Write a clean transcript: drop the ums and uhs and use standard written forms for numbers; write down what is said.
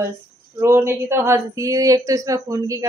बस रोने की तो हद थी। एक तो इसमें खून की।